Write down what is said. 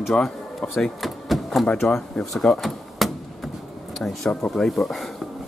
Dry, obviously. Combo dry, we also got. Ain't sharp probably, but.